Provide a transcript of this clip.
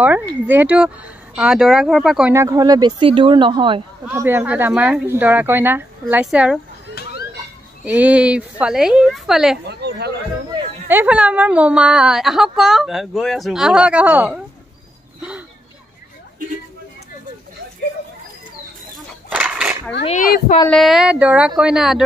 যিহেতু দৰা ঘৰৰ পৰা কইনা ঘৰলৈ বেছি দূৰ নহয়, তথাপি আমাৰ দৰা কইনা ওলাইছে। আৰু এইফালে আমাৰ মমা, আহক কওঁ, গৈ আছো, আহক আহক। আৰু সেইফালে দৰা কইনা।